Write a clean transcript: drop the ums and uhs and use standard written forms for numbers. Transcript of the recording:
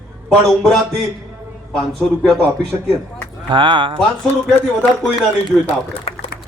પણ ઉમરા દીઠ 500 રૂપિયા તો આપી શકીએ ને? હા. 500 રૂપિયાથી વધારે કોઈના નહીં જોઈતા આપણે.